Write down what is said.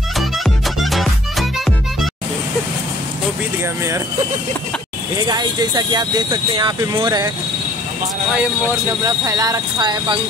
वो बीत गया मेयर। हे गाइस, जैसा कि आप देख सकते हैं यहाँ पे मोर है और ये मोर ने अपना फैला रखा है पंख।